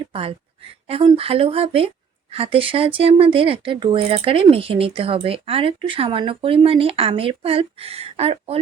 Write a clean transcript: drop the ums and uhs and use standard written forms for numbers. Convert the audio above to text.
Pulp. এখন ভালোভাবে হাতের সাহায্যে আমাদের একটা ডোয়ের আকারে মেখে নিতে হবে। আর একটু সামান্য পরিমাণে আমের পাল্প আর অল্প।